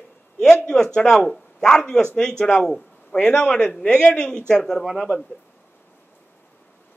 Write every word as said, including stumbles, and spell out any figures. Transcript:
એક દિવસ ચડાવો, ચાર દિવસ નહીં ચડાવો, પણ એના માટે નેગેટિવ વિચાર કરવાના બંધ કરી.